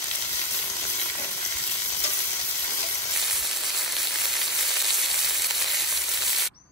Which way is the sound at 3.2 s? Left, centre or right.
Centre.